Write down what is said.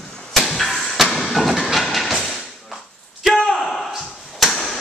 Go!